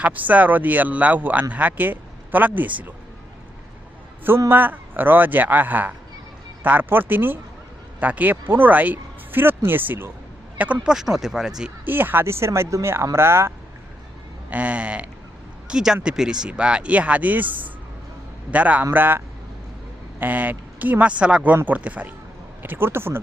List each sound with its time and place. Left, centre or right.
0.0 s speech: right
4.4 s speech: right
10.9 s speech: centre
11.9 s speech: right
14.5 s speech: centre